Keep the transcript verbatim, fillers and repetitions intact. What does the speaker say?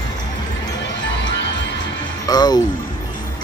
Oh.